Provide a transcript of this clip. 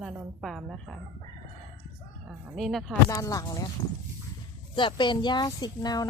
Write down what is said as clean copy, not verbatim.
นนท์ฟาร์มนะคะ นี่นะคะด้านหลังเนี่ยค่ะ จะเป็นหญ้าซิกแนล